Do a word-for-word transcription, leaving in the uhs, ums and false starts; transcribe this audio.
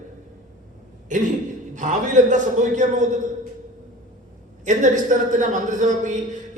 ഇനി ഭാവിയിൽ എന്താ സംഭവിക്കാൻ പോകുന്നത് എന്ന അടിസ്ഥാനത്തിൽ ആ മന്ത്രിസഭ ഈ.